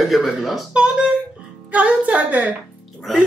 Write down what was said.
I get my glass? Honey, can you tell them?